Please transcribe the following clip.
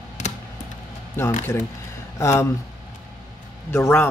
No, I'm kidding. The ROM.